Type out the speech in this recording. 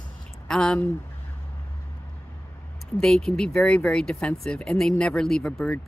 They can be very, very defensive, and they never leave a bird